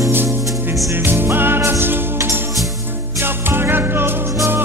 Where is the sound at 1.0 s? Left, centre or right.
Right.